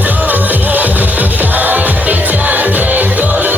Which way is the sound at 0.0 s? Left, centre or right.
Right.